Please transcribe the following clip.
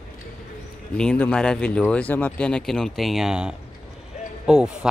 Lindo, maravilhoso. É uma pena que não tenha olfato.